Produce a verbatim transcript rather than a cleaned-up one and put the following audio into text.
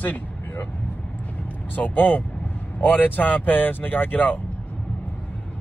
City. Yeah. So boom, all that time passed, nigga, I get out.